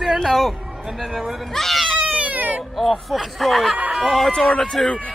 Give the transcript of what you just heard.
There now, and then there would have been. Oh fuck, it's Chloe. Oh, it's Orla too.